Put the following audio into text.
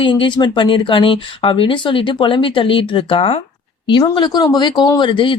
Engagement பண்ணிருக்கானே அப்படின்னு சொல்லிட்டு புலம்பி தள்ளிட்டு இருக்கா. இவங்களுக்கும் ரொம்பவே கோவம் வருது.